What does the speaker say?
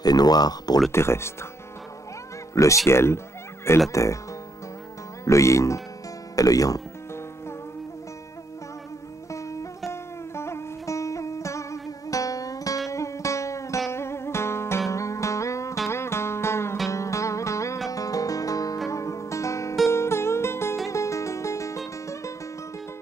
Et noir pour le terrestre. Le ciel et la terre. Le yin et le yang.